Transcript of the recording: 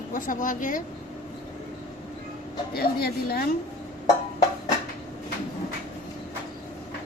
বসাবো আগে, তেল দিয়ে দিলাম।